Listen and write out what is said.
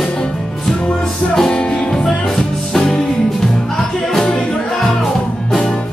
To herself to keep a fantasy. I can't figure out.